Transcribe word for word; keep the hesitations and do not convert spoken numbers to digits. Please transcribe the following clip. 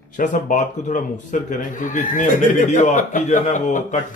शाह साहब, बात को थोड़ा मुख्तसर करें, क्योंकि इतनी हमने वीडियो आपकी जो है ना वो कट।